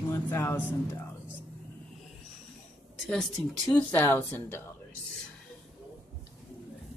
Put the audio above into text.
$1,000. Testing $2,000.